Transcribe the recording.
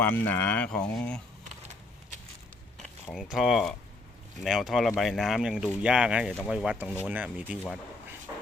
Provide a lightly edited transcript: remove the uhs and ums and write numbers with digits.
ความหนาของ ท่อ แนวท่อระบายน้ำยังดูยากนะเดี๋ยวต้องไปวัดตรงนู้นนะมีที่วัด